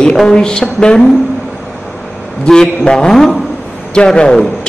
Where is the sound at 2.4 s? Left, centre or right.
Centre.